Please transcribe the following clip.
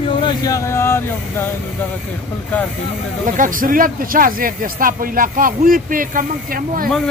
یو راشي، هغه هر یو دغه کوي، خپل کار کوي. موږ لکه اکثریت د چا زیات دی ستا په علاقه؟ غوی پې که موږ ته هم وایې. موږ.